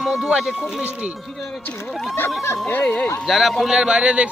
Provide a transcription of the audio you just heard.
মধু আছে, খুব মিষ্টি। যারা পুরুলিয়ার বাইরে।